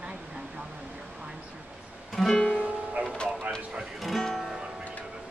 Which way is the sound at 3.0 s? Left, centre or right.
Right.